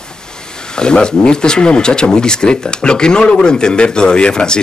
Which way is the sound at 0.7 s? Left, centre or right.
Left.